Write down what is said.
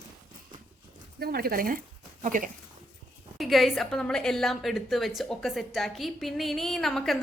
ഇത് മടക്കി വെക്കാം ഇങ്ങനെ. Okay okay guys, അപ്പോൾ നമ്മൾ എല്ലാം എടുത്ത് വെച്ച് ഒക്കെ സെറ്റാക്കി. പിന്നെ ഇനി നമുക്ക് എന്താ